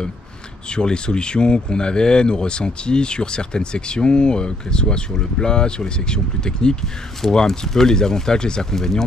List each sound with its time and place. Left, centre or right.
0.7 s speech: left